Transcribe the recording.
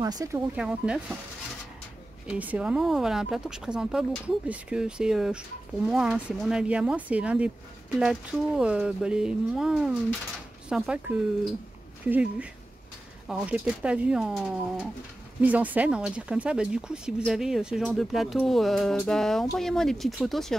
À 7,49 €. Et c'est vraiment voilà, un plateau que je présente pas beaucoup puisque c'est pour moi, hein, c'est mon avis à moi, c'est l'un des plateaux les moins sympas que j'ai vu. Alors je l'ai peut-être pas vu en mise en scène, on va dire comme ça. Bah, du coup, si vous avez ce genre de plateau, envoyez-moi des petites photos sur